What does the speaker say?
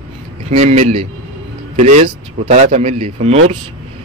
2 ملي في ال east و3 ملي في ال north.